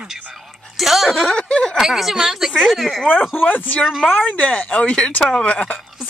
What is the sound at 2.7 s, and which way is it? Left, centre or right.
Speech, centre.